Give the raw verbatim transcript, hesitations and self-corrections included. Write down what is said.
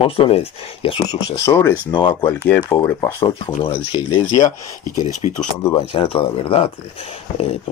Apóstoles y a sus sucesores, no a cualquier pobre pastor que fundó una disque iglesia y que el Espíritu Santo va a enseñar toda la verdad. Eh,